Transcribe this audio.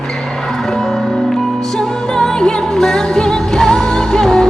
ฉันได้ยินมันเพียงแค่